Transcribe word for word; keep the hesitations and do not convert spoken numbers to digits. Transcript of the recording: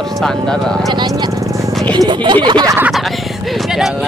Standar lah. Nggak nanya. Iya. Nggak nanya.